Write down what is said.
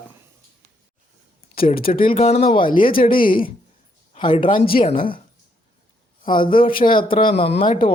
ചെടിച്ചട്ടിയിൽ കാണുന്ന വലിയ ചെടി ഹൈഡ്രാഞ്ചിയാണ്. അത് പക്ഷേ അത്ര നന്നായിട്ട്